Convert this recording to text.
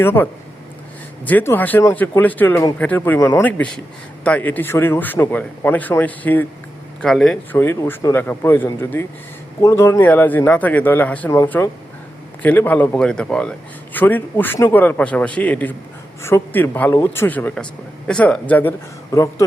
নিরাপদ। যেহেতু হাঁসের মাংসে কোলেস্টেরল এবং ফ্যাটের পরিমাণ অনেক বেশি, তাই এটি শরীর উষ্ণ করে। অনেক সময় শীতকালে শরীর উষ্ণ রাখা প্রয়োজন। যদি কোনো ধরনের অ্যালার্জি না থাকে তাহলে হাঁসের মাংস খেলে ভালো উপকারিতা পাওয়া যায়। শরীর উষ্ণ করার পাশাপাশি এটি শক্তির ভালো উৎস হিসেবে কাজ করে। এছাড়া যাদের রক্ত